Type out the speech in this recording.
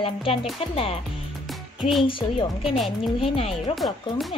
Làm tranh cho khách là chuyên sử dụng cái nền như thế này, rất là cứng nè.